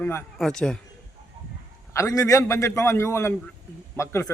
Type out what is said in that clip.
ಅಚ್ಚಾ. ಅದಕ್ಕೆ ನೀವು ಏನು ಬಂದಿರ್ತವ ನೀವು ನಮ್ಮ ಮಕ್ಕಳು.